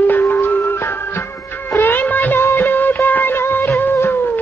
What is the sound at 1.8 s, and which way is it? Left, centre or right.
Music of bollywood, left.